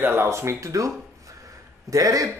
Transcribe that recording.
Allows me to do. That it.